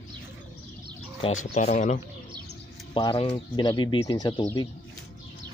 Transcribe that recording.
Kaso parang ano, parang binabibitin sa tubig.